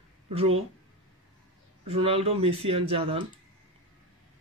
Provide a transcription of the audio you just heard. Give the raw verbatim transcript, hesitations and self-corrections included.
Row Ronaldo, Messi and Zidane.